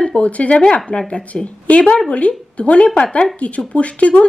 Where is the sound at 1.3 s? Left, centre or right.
Left.